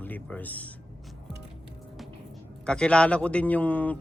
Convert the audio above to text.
Leapers. Kakilala ko din yung